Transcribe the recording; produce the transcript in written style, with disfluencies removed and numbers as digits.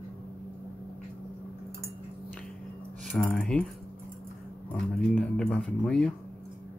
الساعة اهي، وعمالين نقلبها في المية.